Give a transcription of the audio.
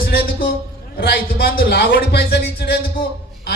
ఎందుకు? రైతు బంధు లాగోడి పైసలు ఇచ్చుడెందుకు?